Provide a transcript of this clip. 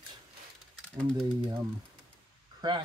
And they crack.